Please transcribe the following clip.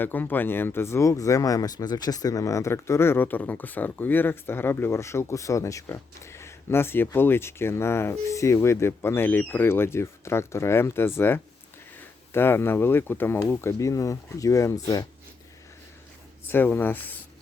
Компанія МТЗУК. Займаємось ми запчастинами на трактори, роторну косарку Віракс та граблю ворошилку Сонечка. У нас є полички на всі види панелей приладів трактора МТЗ та на велику та малу кабіну ЮМЗ. Це у нас